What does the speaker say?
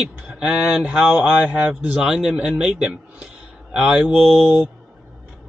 And how I have designed them and made them. I will